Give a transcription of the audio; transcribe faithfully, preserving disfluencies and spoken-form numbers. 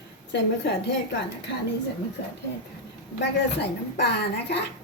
ใส่มะเขือเทศก่อนนะคะ นี่ใส่มะเขือเทศค่ะป้าก็ใส่น้ำปลานะคะ